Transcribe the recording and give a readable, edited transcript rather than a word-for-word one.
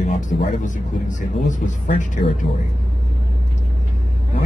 Off to the right of us, including St. Louis, was French territory. Now,